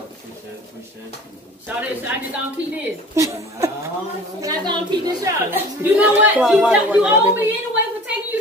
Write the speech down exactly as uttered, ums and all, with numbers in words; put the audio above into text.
Appreciate it, appreciate it. Shout I just gonna keep this. Can I gonna keep this, y'all? You know what? You, you owe me anyway for taking you.